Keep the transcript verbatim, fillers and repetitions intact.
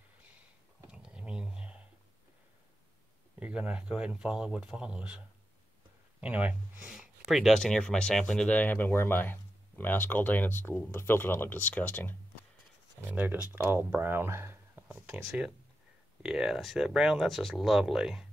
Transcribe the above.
I mean, you're gonna go ahead and follow what follows. Anyway, it's pretty dusty in here for my sampling today. I've been wearing my mask all day, and it's the filters on look disgusting. I mean, they're just all brown. I can't see it. Yeah, see that brown? That's just lovely.